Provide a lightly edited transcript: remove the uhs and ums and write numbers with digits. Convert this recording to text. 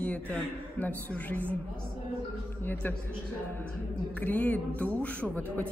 И это на всю жизнь. И это греет душу, вот хоть.